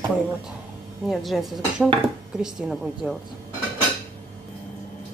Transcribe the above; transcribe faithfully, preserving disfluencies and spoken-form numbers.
Такой вот. Нет, джинсы сгущенку Кристина будет делать.